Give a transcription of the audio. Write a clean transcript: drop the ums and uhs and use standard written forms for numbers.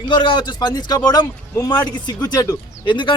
ఇంకోరు కావచ్చు స్పందించకపోవడం ముమ్మాటికి సిగ్గుచేటు. ఎందుకంటే.